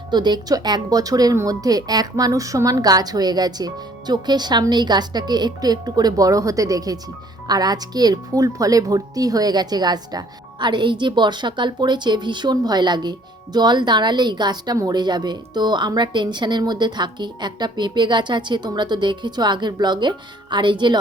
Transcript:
তো দেখছো এক বছরের মধ্যে এক মানুষ সমান গাছ হয়ে গেছে। চোখের সামনে এই গাছটাকে একটু একটু করে বড় হতে দেখেছি, আর আজকের ফুল ফলে ভর্তি হয়ে গেছে গাছটা। আর এই যে বর্ষাকাল পড়েছে, ভীষণ ভয় লাগে, জল দাঁড়ালেই গাছটা মরে যাবে। তো আমরা টেনশানের মধ্যে থাকি। একটা পেঁপে গাছ আছে, তোমরা তো দেখেছো আগের ব্লগে। আর এই যে